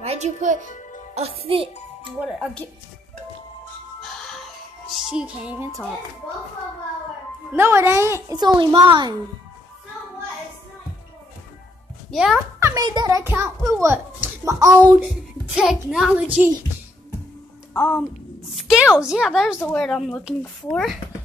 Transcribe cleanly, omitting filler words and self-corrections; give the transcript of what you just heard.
Why'd you put a thing? What? She can't even talk. No, it ain't. It's only mine. So what? It's not yours. Yeah, I made that account with what? My own technology skills. Yeah, there's the word I'm looking for.